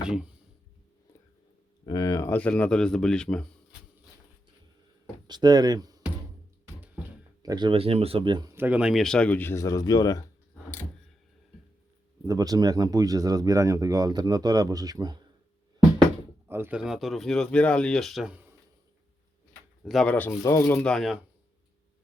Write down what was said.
Alternatory zdobyliśmy 4. Także weźmiemy sobie tego najmniejszego, dzisiaj rozbiorę. Zobaczymy, jak nam pójdzie z rozbieraniem tego alternatora, bo żeśmy alternatorów nie rozbierali jeszcze. Zapraszam do oglądania.